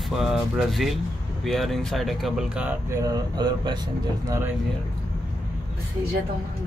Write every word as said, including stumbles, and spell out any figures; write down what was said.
Uh, Brazil. We are inside a cable car. There are other passengers. Nara is here. Vocês já estão.